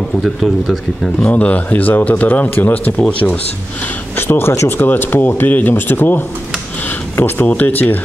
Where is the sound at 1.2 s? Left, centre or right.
Left.